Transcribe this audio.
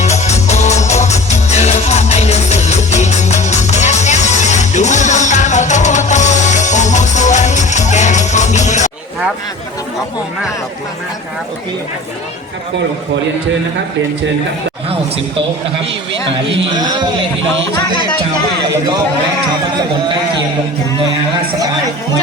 โอ้โหเจอภาพในหนังสือพิมพ์ ดูดวงตาก็โตโตโอ้โหสวย แก้มก็มี ครับ ขอบคุณมาก ขอบคุณมากครับ ครับก็ขอเรียนเชิญนะครับ เรียนเชิญครับ50-60โต๊ะนะครับที่พ่อแม่พี่น้องชาวบ้านตำบลกระปงและชาวบ้านตำบลใกล้เคียงรวมถึงหน่วยงานราชการหน่วย